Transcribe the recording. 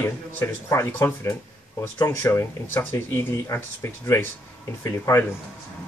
Said he was quietly confident of a strong showing in Saturday's eagerly anticipated race in Phillip Island.